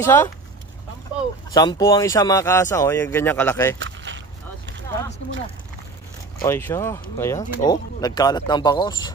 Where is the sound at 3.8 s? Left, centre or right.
Right.